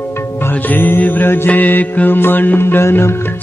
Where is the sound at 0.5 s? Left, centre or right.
Left.